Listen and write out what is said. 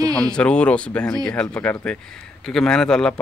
तो हम ज़रूर उस बहन की हेल्प करते, क्योंकि मैंने तो अल्लाह।